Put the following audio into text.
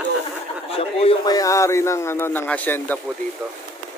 Siya po yung may-ari ng hacienda po dito.